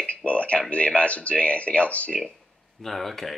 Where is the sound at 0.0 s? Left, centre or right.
Left.